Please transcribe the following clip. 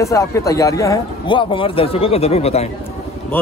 से आपकी तैयारियां हैं वो आप हमारे दर्शकों को ज़रूर बताएं। बहुत।